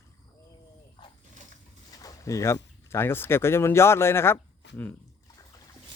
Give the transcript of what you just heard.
นี่ครับอาจารย์ก็เก็บกันจนบนยอดเลยนะครับ